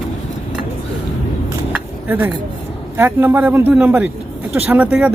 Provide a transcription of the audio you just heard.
এই দেখেন 1 নম্বর এবং 2 নম্বর ইট, একটু সামনের থেকে।